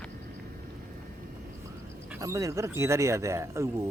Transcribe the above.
할머니를 그렇게 기다려야 돼. 아이고.